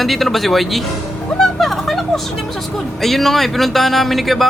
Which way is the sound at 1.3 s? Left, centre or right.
Centre.